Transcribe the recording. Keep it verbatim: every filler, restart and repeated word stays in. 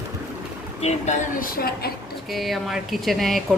তিনটা জিনিস একটা। আজকে আমার কিচেনে।